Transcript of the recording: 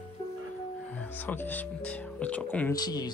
서 계시면 돼요. 조금 움직이기.